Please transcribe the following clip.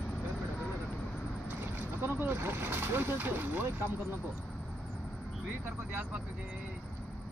नको नको, चल चल चल, वो एक काम कर नको. फ्री कर को दियास बात तुझे.